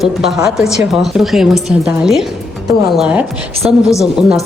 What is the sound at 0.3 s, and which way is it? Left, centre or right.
Speech, centre.